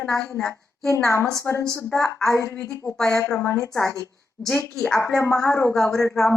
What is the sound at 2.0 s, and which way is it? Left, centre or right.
Speech, centre.